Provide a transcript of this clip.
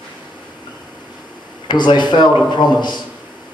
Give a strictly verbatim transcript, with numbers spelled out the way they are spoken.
Because they failed a promise.